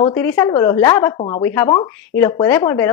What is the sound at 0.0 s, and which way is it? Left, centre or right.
A woman's voice, centre.